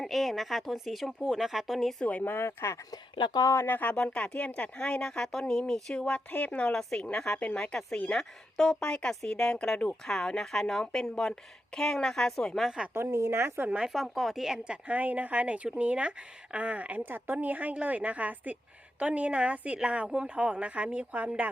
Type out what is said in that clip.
เองนะคะโทนสีชมพูนะคะต้นนี้สวยมากค่ะ แล้วก็นะคะบอนกาบที่แอมจัดให้นะคะ ต้นนี้มีชื่อว่าเทพนรสิงห์นะคะ เป็นไม้กัดสีนะโตไปกัดสีแดงกระดูกขาวนะคะ น้องเป็นบอนแข้งนะคะ สวยมากค่ะต้นนี้นะ ส่วนไม้ฟอร์มกอที่แอมจัดให้นะคะ ในชุดนี้นะ แอมจัดต้นนี้ให้เลยนะคะ ต้นนี้นะศิลาหุ้มทองนะคะ มีความด่าง